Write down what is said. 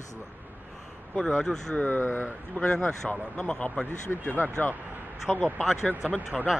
或者就是100块钱太少了。那么好，本期视频点赞只要超过8000，咱们挑战。